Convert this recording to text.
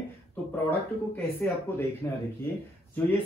तो प्रोडक्ट को कैसे आपको देखना है, देखिए जो ये।